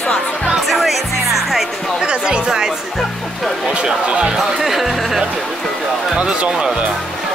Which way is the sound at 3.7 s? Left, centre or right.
Right.